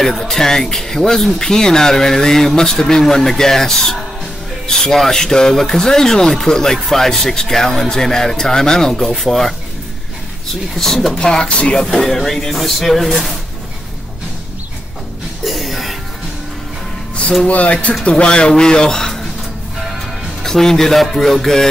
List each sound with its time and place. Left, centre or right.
0.0 s speech: centre
10.7 s speech: centre
11.8 s speech: centre
15.4 s music: centre
17.5 s speech: left; by 19.2 s centre
20.4 s speech: centre